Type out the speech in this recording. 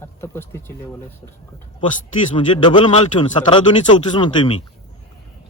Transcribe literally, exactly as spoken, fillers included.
आत्ता पस्तीसची लेवल आहे सर सकट. पस्तीस म्हणजे डबल माल ठेवून सतरा दोन्ही चौतीस म्हणतोय मी.